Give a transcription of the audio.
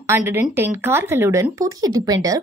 110 கார்களுடன் புதிய டிபெண்டர்.